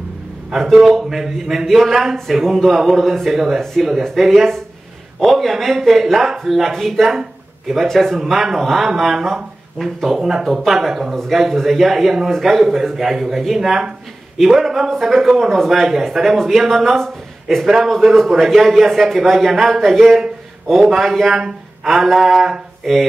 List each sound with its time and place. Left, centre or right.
0.5 s a man's voice: centre
3.6 s a man's voice: centre
8.2 s a man's voice: centre
13.6 s a man's voice: centre
17.0 s a sound: centre
17.8 s a man's voice: centre